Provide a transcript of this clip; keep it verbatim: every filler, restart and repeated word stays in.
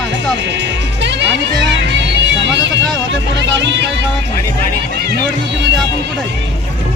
मागे चालतो आणि त्या समाजाचं काय होतं पुढे चालून काही कळत नाही. निवडणुकीमध्ये आपण कुठे आहे?